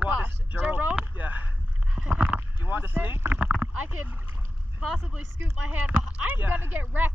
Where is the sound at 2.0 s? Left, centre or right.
Right.